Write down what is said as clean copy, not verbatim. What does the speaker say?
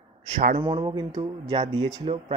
সারমর্ম কিন্তু যা দিয়েছিল।